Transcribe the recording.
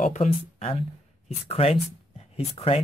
Opens and his crane.